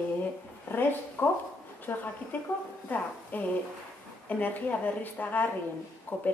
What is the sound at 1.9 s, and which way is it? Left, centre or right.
A woman's voice, left.